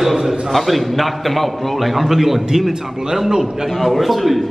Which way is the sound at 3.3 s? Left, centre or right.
Right.